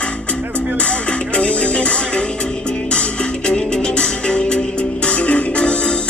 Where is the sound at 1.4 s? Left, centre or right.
Left.